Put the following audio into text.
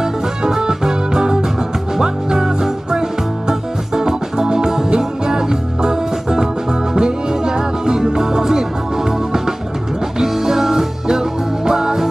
What does it bring? Ain't got you, ain't got you. Come on, sing it. You don't know what.